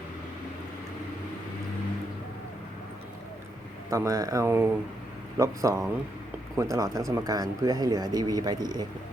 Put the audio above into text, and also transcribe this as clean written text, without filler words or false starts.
ต่อมาเอาลบ2คูณตลอดทั้งสมการเพื่อให้เหลือ dv by dx.